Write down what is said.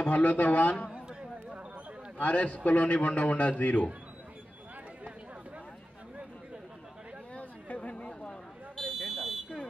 Bhalota 1, RS Colony Bondamunda 0.